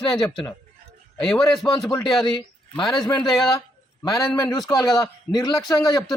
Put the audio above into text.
అని చెప్తున్నారు. ఎవరి రెస్పాన్సిబిలిటీ అది? మేనేజ్మెంట్దే కదా, మేనేజ్మెంట్ చూసుకోవాలి కదా. నిర్లక్ష్యంగా చెప్తున్నారు.